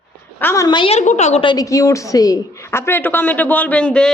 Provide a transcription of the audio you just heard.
আমার মাইয়ার গোটা গোটা এটা কি উঠছে, আপনি একটু কমেন্টে বলবেন। দে।